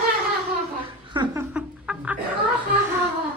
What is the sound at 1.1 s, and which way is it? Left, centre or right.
Music, centre.